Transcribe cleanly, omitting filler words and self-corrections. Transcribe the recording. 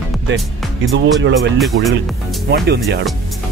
ദേ ഇതുപോലെയുള്ള വലിയ കുഴികളിൽ വണ്ടി ഒന്ന് ചാടും.